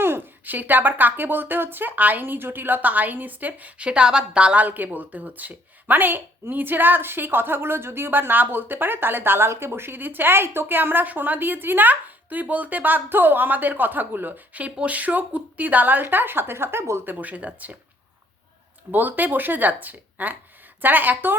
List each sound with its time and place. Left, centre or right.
0.0 s a sound: right
0.4 s a woman's voice: right
3.8 s a woman's voice: right
4.6 s a woman's voice: right
17.1 s a woman's voice: right
18.9 s a woman's voice: right